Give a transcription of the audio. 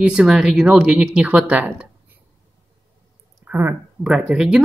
Если на оригинал денег не хватает. Брать оригинал.